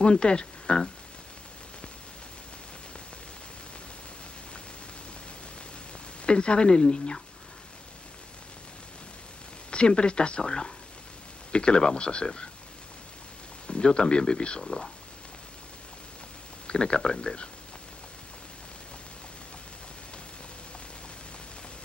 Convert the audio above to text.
Gunther. ¿Ah? Pensaba en el niño. Siempre está solo. ¿Y qué le vamos a hacer? Yo también viví solo. Tiene que aprender.